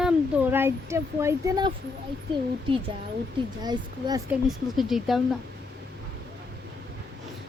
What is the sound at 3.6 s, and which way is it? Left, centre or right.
Speech, centre.